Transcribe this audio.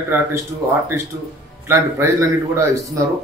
Artist ఇట్లాంటి ప్రైజ్లన్నిటి కూడా ఇస్తున్నారు.